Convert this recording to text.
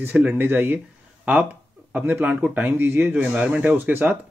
से लड़ने जाइए। आप अपने प्लांट को टाइम दीजिए, जो एनवायरनमेंट है उसके साथ।